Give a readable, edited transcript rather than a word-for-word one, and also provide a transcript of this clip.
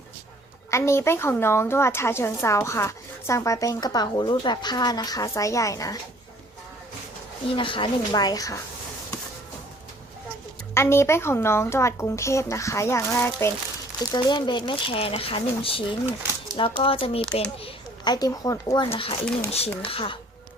อันนี้เป็นของน้องจังหวัดฉะเชิงเทราค่ะ สั่งไปเป็นกระเป๋าหูรูดแบบผ้านะคะไซส์ใหญ่นะ นี่นะคะหนึ่งใบค่ะ อันนี้เป็นของน้องจังหวัดกรุงเทพนะคะ อย่างแรกเป็น Italian bread ไม่แท้นะคะ1ชิ้น แล้วก็จะมีเป็นไอติมโคนอ้วนนะคะ อีก1ชิ้นค่ะ